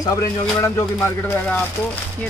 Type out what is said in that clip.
सब रेंज होगी मैडम जो कि मार्केट में आएगा आपको। ये।